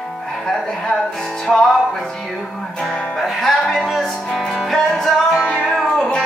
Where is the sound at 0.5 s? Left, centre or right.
Centre.